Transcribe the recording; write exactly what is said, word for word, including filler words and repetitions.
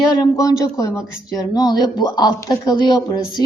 Yarım gonca koymak istiyorum. Ne oluyor? Bu altta kalıyor. Burası.